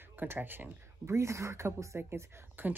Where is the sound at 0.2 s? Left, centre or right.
Right.